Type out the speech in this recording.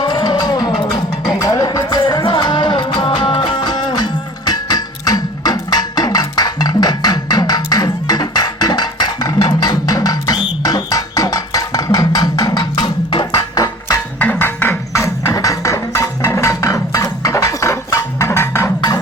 எங்களுக்கு திருநாளம்மா.